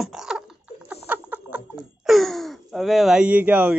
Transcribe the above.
अबे भाई ये क्या हो गया?